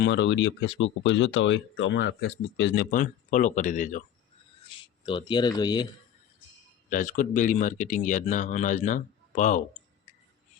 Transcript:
અમારો video Facebook ઉપર જોતા હોય તો અમારા ફેસબુક પેજને પણ ફોલો કરી દેજો. તો અત્યારે જોઈએ રાજકોટ બેડી માર્કેટિંગ યાર્ડના અનાજના ભાવ.